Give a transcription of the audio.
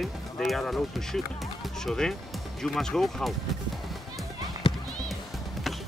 They are allowed to shoot. So then you must go how?